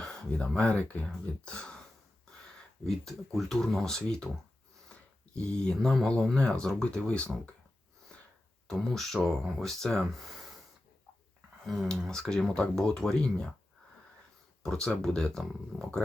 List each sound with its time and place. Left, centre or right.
0.3 s speech: centre
2.8 s speech: centre
5.7 s speech: centre
8.6 s speech: centre
11.6 s speech: centre
14.6 s speech: centre